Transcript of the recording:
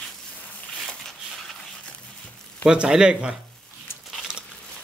我再来一块。